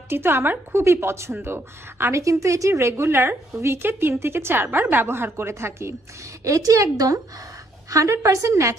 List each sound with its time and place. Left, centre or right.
0.1 s a woman's voice: right
2.2 s a woman's voice: right
2.9 s a woman's voice: right
6.4 s a woman's voice: right
7.9 s a woman's voice: right